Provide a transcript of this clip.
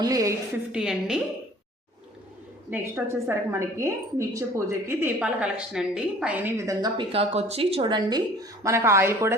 Only 850 అండి. Next వచ్చేసరికి మనకి నిత్య పూజకి దీపాల కలెక్షన్ అండి. పైన ఈ విధంగా పికాక్ వచ్చి చూడండి, మనకు ఆయిల్ కూడా.